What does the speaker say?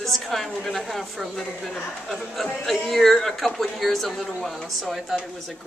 This kind we're going to have for a little bit of a year, a couple years, a little while. So I thought it was a